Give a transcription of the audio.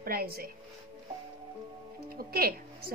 Price है। Okay.